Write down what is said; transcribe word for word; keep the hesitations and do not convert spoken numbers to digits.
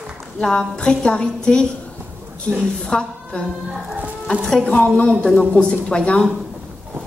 La précarité qui frappe un très grand nombre de nos concitoyens.